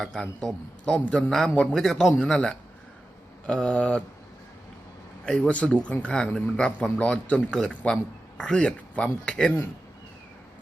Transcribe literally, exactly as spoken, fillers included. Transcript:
การต้ม ต้มจนน้ำหมดมันก็จะต้มอยู่นั่นแหละ เอ่อ ไอ้วัสดุข้างๆเนี่ยมันรับความร้อนจนเกิดความเครียดความเค้น